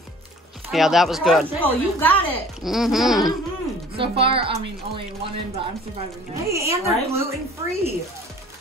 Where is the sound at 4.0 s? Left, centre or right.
Centre.